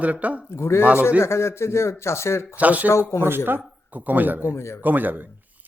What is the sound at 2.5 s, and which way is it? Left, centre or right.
Speech, right.